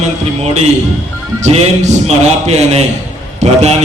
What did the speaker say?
మంత్రి మోడీ జేమ్స్ మరాపే అనే ప్రధాని.